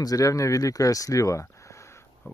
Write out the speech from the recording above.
Деревня Великая Слива.